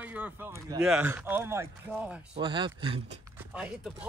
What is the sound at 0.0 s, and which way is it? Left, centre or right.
Speech, centre.